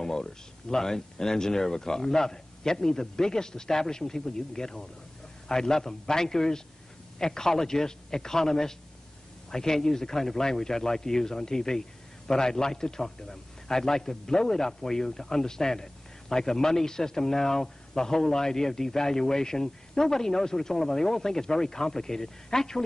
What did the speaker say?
Motors, Love right? An engineer of a car. Love it. Get me the biggest establishment people you can get hold of. I'd love them. Bankers, ecologists, economists. I can't use the kind of language I'd like to use on TV, but I'd like to talk to them. I'd like to blow it up for you to understand it. Like the money system now, the whole idea of devaluation. Nobody knows what it's all about. They all think it's very complicated. Actually,